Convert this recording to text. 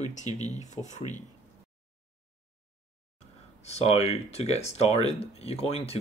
TV for free. So to get started, you're going to